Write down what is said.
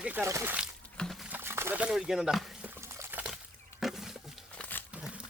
കറക്കി ഇവിടെ തന്നെ ഒഴിക്കാനുണ്ടാ.